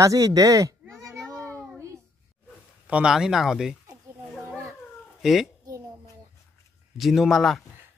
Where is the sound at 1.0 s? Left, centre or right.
Right.